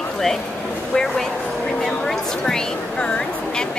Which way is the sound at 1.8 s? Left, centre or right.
Centre.